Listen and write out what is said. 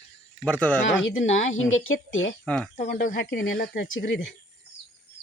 ಬರ್ತದ ಅದು? ಇದನ್ನ ಹಿಂಗೆ ಕೆತ್ತಿ ತಗೊಂಡೋಗಿ ಹಾಕಿದ್ದೀನಿ, ಎಲ್ಲ ಚಿಗುರಿದೆ.